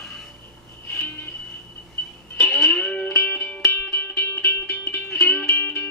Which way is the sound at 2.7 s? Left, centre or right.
Centre.